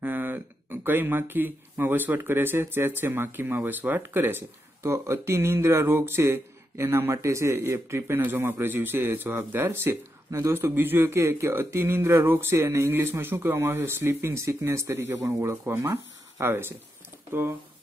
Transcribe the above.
કઈ માખીમાં વસવાટ કરે છે? ચેત્સે માખીમાં વસવાટ કરે છે. તો અતિનિંદ્રા રોગ છે એના માટે છે એ ટ્રિપેનોઝોમા પ્રજીવ છે એ જવાબદાર છે. અને દોસ્તો, બીજું એ કે અતિનિંદ્રા રોગ છે એને ઇંગ્લિશમાં શું કહેવામાં આવે છે? સ્લીપિંગ સિકનેસ તરીકે પણ ઓળખવામાં આવે છે. તો